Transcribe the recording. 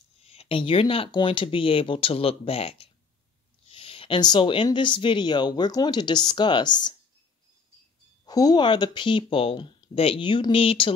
And you're not going to be able to look back. And so in this video, we're going to discuss who are the people that you need to